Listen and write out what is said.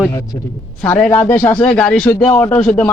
আচ্ছা ঠিক আছে। স্যারের আদেশ আছে গাড়ি শুদ্ধ অটো শুদ্ধ।